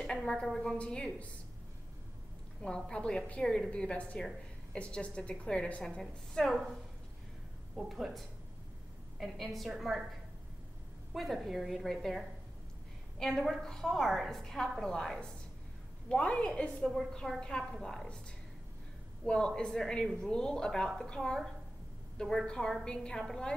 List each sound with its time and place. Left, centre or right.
0.0 s a woman's voice: centre
2.6 s a woman's voice: centre
7.7 s a woman's voice: centre
11.1 s a woman's voice: centre
16.1 s a woman's voice: centre
19.2 s a woman's voice: centre